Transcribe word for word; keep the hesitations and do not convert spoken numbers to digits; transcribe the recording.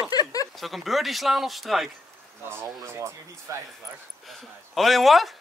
Zal ik een birdie slaan of strike? Nou, hole in one. Hier niet veilig, Lars. Dat is nice. Hole in one?